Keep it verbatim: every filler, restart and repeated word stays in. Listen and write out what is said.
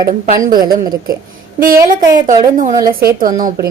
பண்புகளும் இருக்கு. இந்த ஏலக்காயை தொடர்ந்து உணவுல சேர்த்து வந்தோம் அப்படின்னா.